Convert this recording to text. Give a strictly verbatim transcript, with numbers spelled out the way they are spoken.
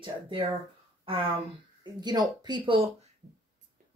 Their, um, you know, people.